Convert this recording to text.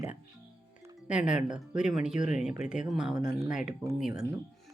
വേണ്ട കണ്ടോ, 1 മണിക്കൂർ കഴിഞ്ഞപ്പോഴത്തേക്കും മാവ് നന്നായിട്ട് പൊങ്ങി വന്നു.